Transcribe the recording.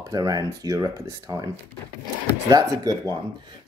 Around Europe at this time. So that's a good one.